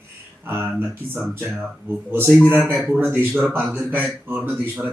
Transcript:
नक्कीच आमच्या वसई विरार काय, पूर्ण देशभरात, पालघर काय, पूर्ण देशभरात.